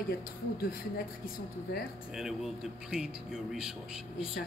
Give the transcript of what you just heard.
Il y a trop de fenêtres qui sont ouvertes and it will deplete your resources. Et ça.